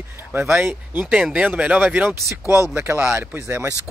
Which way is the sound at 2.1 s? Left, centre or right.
Right.